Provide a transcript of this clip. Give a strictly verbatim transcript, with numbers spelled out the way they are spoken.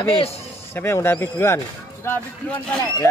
Habis. Siapa yang udah habis duluan? Sudah habis duluan, Pak. Ya.